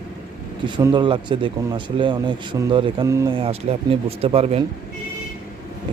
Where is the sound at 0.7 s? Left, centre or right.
Centre.